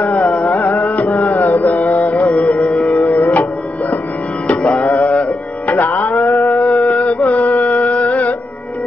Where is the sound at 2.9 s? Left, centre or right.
Left.